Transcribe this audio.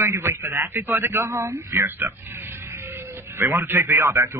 Going to wait for that before they go home? Yes, Doc. They want to take the yacht back to